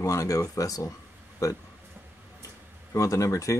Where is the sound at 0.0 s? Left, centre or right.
Left.